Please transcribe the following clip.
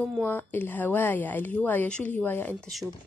والهواية. الهواية، شو الهواية؟ أنت شو.